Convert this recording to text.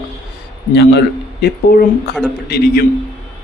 ഞങ്ങൾ എപ്പോഴും കടപ്പെട്ടിരിക്കും.